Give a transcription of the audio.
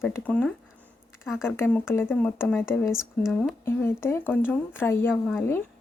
పెట్టుకున్న కాకరకాయ ముక్కలు అయితే మొత్తం అయితే వేసుకుందాము. ఇవైతే కొంచెం ఫ్రై అవ్వాలి.